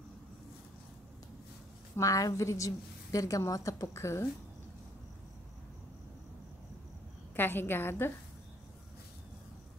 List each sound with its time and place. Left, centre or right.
2.0 s a woman's voice: left
7.3 s a woman's voice: left